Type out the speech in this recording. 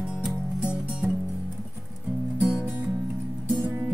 (no speech)